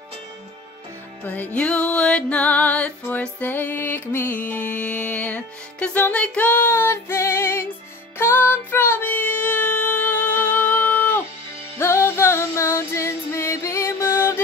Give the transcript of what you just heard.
But you would not forsake me, 'cause only good things come from you. Though the mountains may be moved.